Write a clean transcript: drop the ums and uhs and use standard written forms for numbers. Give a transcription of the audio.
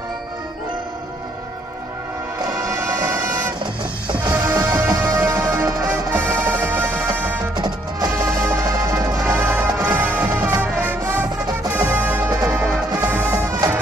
Wow, nice. Beautiful.